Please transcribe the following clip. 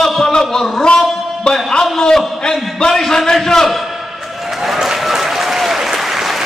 Pala were robbed by UMNO and Barisan Nasional.